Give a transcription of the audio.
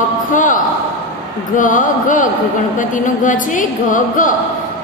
ખ, ગ, ઘ, ગણપતિનો ગ છે, ઘ, ગ.